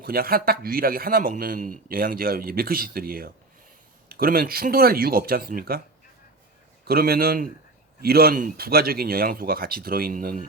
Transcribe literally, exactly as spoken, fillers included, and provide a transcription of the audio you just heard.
그냥 하, 딱 유일하게 하나 먹는 영양제가 이제 밀크시슬이에요. 그러면 충돌할 이유가 없지 않습니까? 그러면은 이런 부가적인 영양소가 같이 들어있는.